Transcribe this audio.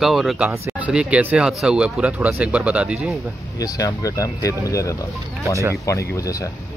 और कहाँ से सर ये कैसे हादसा हुआ है पूरा थोड़ा सा एक बार बता दीजिए। ये शाम के टाइम खेत में जा रहा था पानी की वजह से।